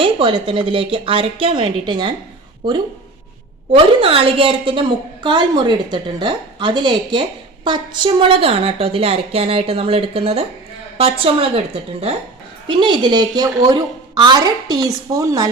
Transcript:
അതേപോലെ തന്നെ ഇതിലേക്ക് അരയ്ക്കാൻ വേണ്ടിയിട്ട് ഞാൻ ഒരു നാളികേരത്തിന്റെ മുക്കാൽ മുറി എടുത്തിട്ടുണ്ട്. അതിലേക്ക് പച്ചമുളകാണ് കേട്ടോ ഇതിൽ അരയ്ക്കാനായിട്ട് നമ്മൾ എടുക്കുന്നത്. പച്ചമുളക് എടുത്തിട്ടുണ്ട്. പിന്നെ ഇതിലേക്ക് ഒരു അര ടീസ്പൂൺ.